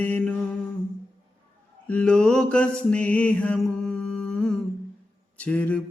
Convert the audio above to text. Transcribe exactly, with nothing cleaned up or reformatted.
లోక స్నేహము చెరుపు.